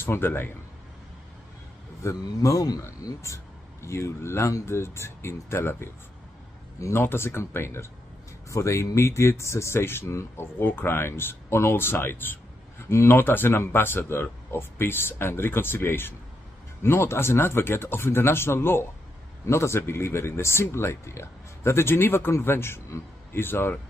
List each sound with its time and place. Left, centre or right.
0.0 s speech: left
2.4 s speech: left
3.8 s a man's voice: left